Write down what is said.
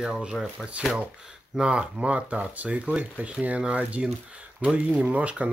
Я уже подсел на мотоциклы, точнее на один, ну и немножко.